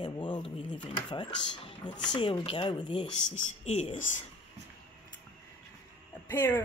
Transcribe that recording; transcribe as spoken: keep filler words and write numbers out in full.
World we live in, folks. Let's see how we go with this. This is a pair of